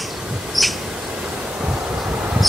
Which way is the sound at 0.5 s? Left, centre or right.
Centre.